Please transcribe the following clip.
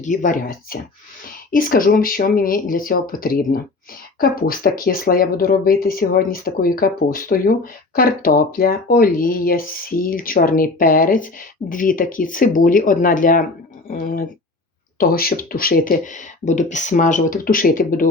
Варяться. І скажу вам, що мені для цього потрібно. Капуста кисла я буду робити сьогодні з такою капустою, картопля, олія, сіль, чорний перець, дві такі цибулі, одна для того, щоб тушити, буду підсмажувати, тушити буду.